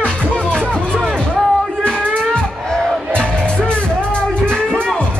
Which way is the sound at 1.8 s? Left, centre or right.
Left.